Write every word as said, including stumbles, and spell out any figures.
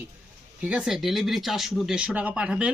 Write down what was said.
ঠিক আছে? Delivery charge শুধু দেড়শো টাকা পাঠাবেন।